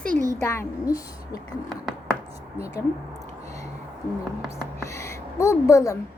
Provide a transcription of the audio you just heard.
Lidermiş ve kanallarım. Bunların hepsi. Bu balım.